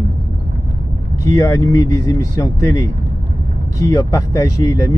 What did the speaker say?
Qui a animé des émissions de télé? Qui a partagé la